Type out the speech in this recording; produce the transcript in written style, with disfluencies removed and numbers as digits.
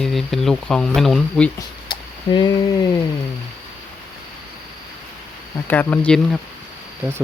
นี่เป็นลูกของแม่หนุน อุ้ย เฮ้ อากาศมันเย็นครับ แต่